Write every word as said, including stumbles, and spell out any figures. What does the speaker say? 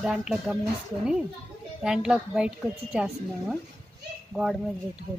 దాంట్లో గమ్మేసుకొని ఎండలోకి బయటకు వచ్చి చేస్తున్నాము గోడ మీద పెట్టుకొని.